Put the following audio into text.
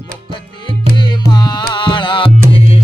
मुक्ति की माला।